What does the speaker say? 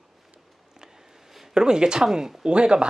여러분, 이게 참 오해가